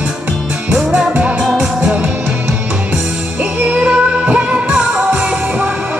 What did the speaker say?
돌아봐줘. 이렇게 너를.